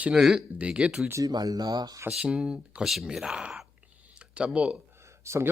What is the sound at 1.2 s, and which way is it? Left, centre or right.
Speech, right.